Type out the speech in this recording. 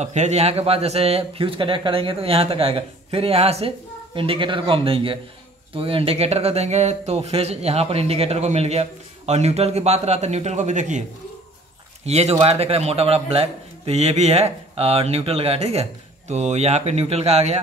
अब फेज यहाँ के बाद जैसे फ्यूज कनेक्ट करेंगे तो यहाँ तक आएगा, फिर यहाँ से इंडिकेटर को हम देंगे, तो इंडिकेटर को देंगे तो फेज यहाँ पर इंडिकेटर को मिल गया। और न्यूट्रल की बात रहा तो न्यूट्रल को भी देखिए, ये जो वायर देख रहे हैं मोटा बड़ा ब्लैक, तो ये भी है न्यूट्रल का, ठीक है। तो यहाँ पे न्यूट्रल का आ गया।